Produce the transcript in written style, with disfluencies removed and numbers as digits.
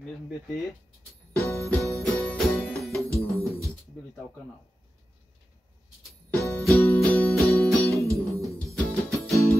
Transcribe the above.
Mesmo BT. Habilitar o canal.